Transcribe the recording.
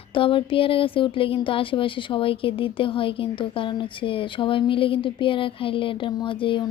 তো আবার পেয়ারা গাছে উঠলে কিন্তু আশেপাশে সবাইকে দিতে হয় কিন্তু, কারণ হচ্ছে সবাই মিলে কিন্তু পেয়ারা খাইলে এটার মজাই।